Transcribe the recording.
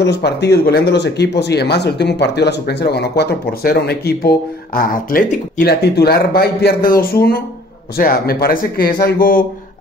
Los partidos, goleando los equipos y demás. El último partido la suplencia lo ganó 4-0 un equipo atlético. Y la titular va y pierde 2-1. O sea, me parece que es algo